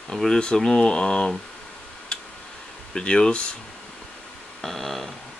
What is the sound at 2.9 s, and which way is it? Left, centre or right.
Speech, left.